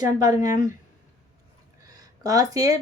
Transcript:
பாருங்க. Cos A.